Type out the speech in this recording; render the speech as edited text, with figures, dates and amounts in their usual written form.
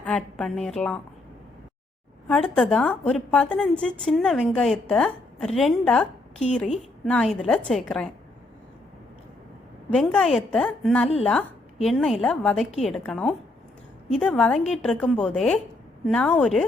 Add பண்ணிடலாம். அடுத்ததாக ஒரு 15 சின்ன வெங்காயத்தை ரெண்டாக கீறி நான் இதில் சேர்க்குறேன். வெங்காயத்தை நல்லா எண்ணெயில் வதக்கி எடுக்கணும். இதை வதங்கிட்டு இருக்கும்போதே நான் ஒரு